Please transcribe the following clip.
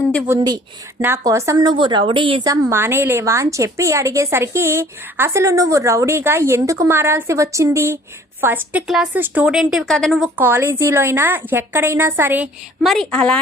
ఉంది, నా కోసం నువ్వు రౌడీయిజం మానేయలేవా అని చెప్పి అడిగేసరికి, అసలు నువ్వు రౌడీగా ఎందుకు మారాల్సి వచ్చింది? First class student కదా నువ్వు కాలేజీలో అయినా ఎక్కడైనా సరే, మరి అలా.